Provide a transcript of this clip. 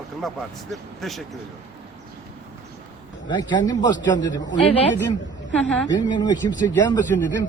Kalkınma Partisi'dir. Teşekkür ediyorum. Ben kendim basacağım dedim. Oyumu dedim. Benim yanıma kimse gelmesin dedim.